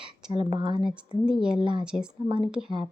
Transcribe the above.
చాలా బాగా నచ్చుతుంది. ఎలా చేసినా మనకి హ్యాపీ.